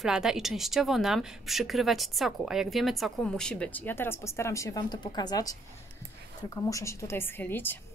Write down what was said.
Szuflada i częściowo nam przykrywać cokół, a jak wiemy, cokół musi być. Ja teraz postaram się Wam to pokazać, tylko muszę się tutaj schylić.